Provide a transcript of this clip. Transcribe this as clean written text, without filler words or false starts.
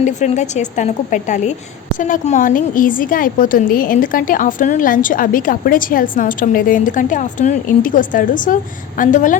డిఫరెంట్గా చేసి తనకు పెట్టాలి. సో నాకు మార్నింగ్ ఈజీగా అయిపోతుంది, ఎందుకంటే ఆఫ్టర్నూన్ లంచ్ అభికి అప్పుడే చేయాల్సిన అవసరం లేదు, ఎందుకంటే ఆఫ్టర్నూన్ ఇంటికి వస్తాడు. సో అందువల్ల.